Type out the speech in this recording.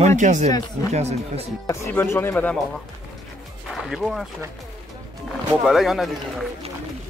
Une quinzaine facile. Merci, bonne journée madame, au revoir. Il est beau hein celui-là. Bon bah là il y en a du jeu. Là.